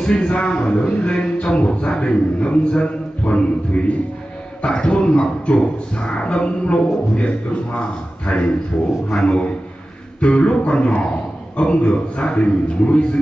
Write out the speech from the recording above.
Sinh ra và lớn lên trong một gia đình nông dân thuần túy tại thôn Ngọc Trục, xã Đông Lỗ, huyện Ứng Hòa, thành phố Hà Nội. Từ lúc còn nhỏ, ông được gia đình nuôi dưỡng.